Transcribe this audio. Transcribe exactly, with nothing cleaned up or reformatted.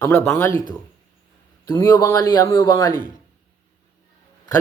আমরা বাঙালি তো, তুমিও বাঙালি, আমিও বাঙালি।